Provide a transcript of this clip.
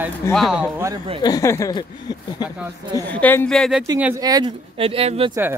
Wow, what a break. Like I was saying. And the thing is Avatar.